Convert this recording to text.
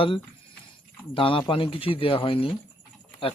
দানা পানি কিছুই দেওয়া হয়নি।